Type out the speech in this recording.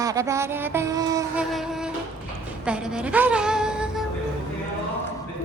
바라바라바 바라바라바라.